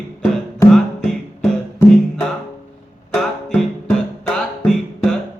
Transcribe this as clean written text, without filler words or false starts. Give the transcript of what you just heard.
धा तिट धिन्ना ता तिट ता तिट.